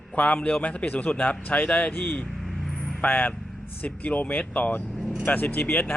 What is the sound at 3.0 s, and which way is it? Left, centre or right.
Speech, left.